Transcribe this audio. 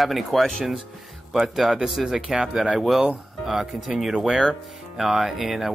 Have any questions, but this is a cap that I will continue to wear, and I